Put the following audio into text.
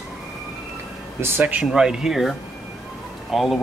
This section right here, all the